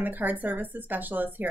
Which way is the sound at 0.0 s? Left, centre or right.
Right.